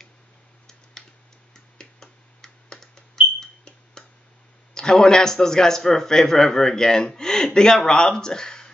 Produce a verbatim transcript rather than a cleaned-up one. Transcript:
I won't ask those guys for a favor ever again. They got robbed.